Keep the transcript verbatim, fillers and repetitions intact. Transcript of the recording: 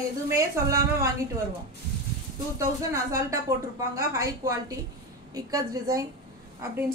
எதுவுமே சொல்லாமல் வாங்கிட்டு வருவோம். டூ தௌசண்ட் அசால்ட்டாக போட்டிருப்பாங்க. High quality ikat design அப்படின்னு.